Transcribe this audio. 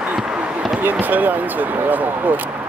因车辆因此主要或。